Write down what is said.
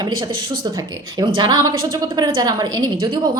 ফ্যামিলির সাথে সুস্থ থাকে। এবং যারা আমাকে সহ্য করতে পারে না, যারা আমার এনিমি, যদিও বা।